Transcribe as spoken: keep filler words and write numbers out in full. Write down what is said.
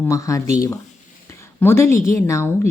ಮಹಾದೇವ. ಮೊದಲಿಗೆ ನಾವು.